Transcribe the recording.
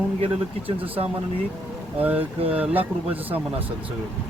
गेलेलं किचनचं सामान आणि एक लाख रुपयाचं सामान असेल सगळं.